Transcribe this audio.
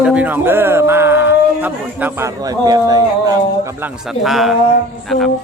เด้อพี่น้องเด้อมาทำบุญตักบาตร108ได้ตามกำลังศรัทธานะครับ